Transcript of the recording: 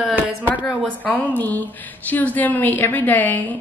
My girl was on me. She was DMing me every day.